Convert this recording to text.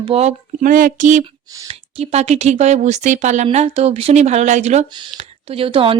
বক মানে কি কি পাখি ঠিকভাবে বুঝতেই পারলাম না। তো ভীষণই ভালো লাগছিলো। তো যেহেতু।